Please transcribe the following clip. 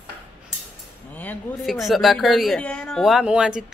Yeah, good. Fix up that curly hair. You know? What? I want it.